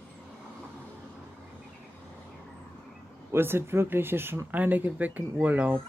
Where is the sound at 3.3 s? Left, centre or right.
Right.